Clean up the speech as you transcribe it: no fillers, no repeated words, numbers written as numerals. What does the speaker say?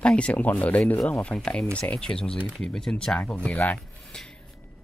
Tay sẽ không còn ở đây nữa, mà phanh tay mình sẽ chuyển xuống dưới phía bên chân trái của người lái.